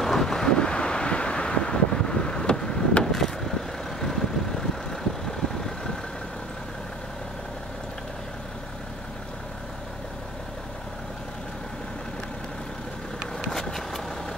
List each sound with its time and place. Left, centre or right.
0.0 s wind noise: centre
3.0 s vehicle: centre
13.5 s vehicle: centre